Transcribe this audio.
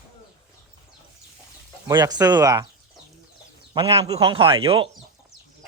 บ่อยากเชื่อ มันงามคือของข่อยอยู่